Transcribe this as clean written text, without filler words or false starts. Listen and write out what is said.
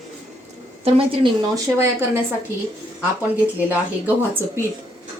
तर मैत्रिणींनो, शेवया करण्यासाठी आपण घेतलेलं आहे गव्हाचं पीठ.